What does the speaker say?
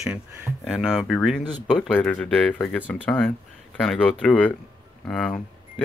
And be reading this book later today if I get some time. Kind of go through it.